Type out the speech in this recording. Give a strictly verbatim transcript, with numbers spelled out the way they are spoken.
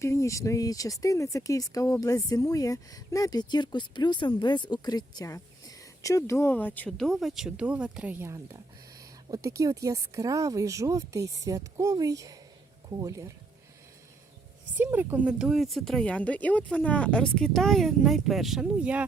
Північної її частини, це Київська область, зимує на п'ятірку з плюсом без укриття. Чудова, чудова, чудова троянда. Отакий от яскравий, жовтий, святковий колір. Всім рекомендую цю троянду. І от вона розквітає найперша. Ну, я